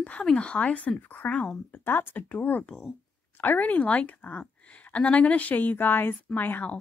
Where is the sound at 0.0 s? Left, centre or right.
Centre.